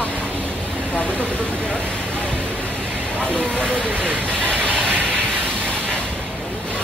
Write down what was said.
Wah, betul, betul, betul. Aduh, aduh, aduh.